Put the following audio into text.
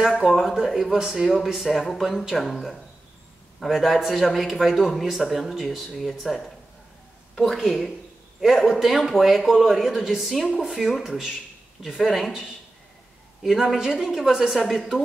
Acorda e você observa o Panchanga. Na verdade, você já meio que vai dormir sabendo disso e etc. Porque o tempo é colorido de 5 filtros diferentes. E na medida em que você se habitua